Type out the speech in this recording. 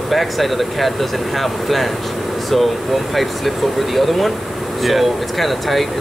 Backside of the cat doesn't have a flange, so one pipe slips over the other one. So it's kind of tight.